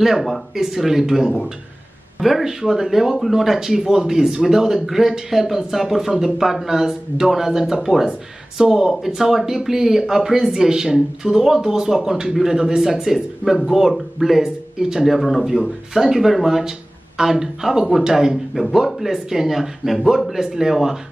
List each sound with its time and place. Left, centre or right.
0.0 s speech: centre
2.4 s speech: centre
14.4 s speech: centre
15.0 s speech: centre